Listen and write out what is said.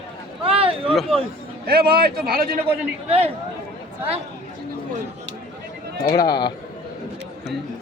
এ ভাই, তো ভালো জন্য কজনি। আমরা।